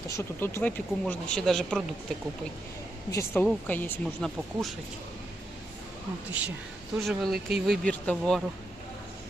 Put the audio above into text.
Що тут? Тут в Епіку можна ще навіть продукти купити. Ще столовка є, можна покушати. От ще дуже великий вибір товару.